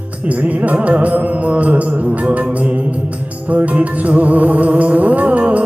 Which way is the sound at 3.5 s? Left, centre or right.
Right.